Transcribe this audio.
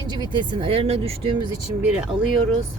Birinci vitesin ayarına düştüğümüz için biri alıyoruz.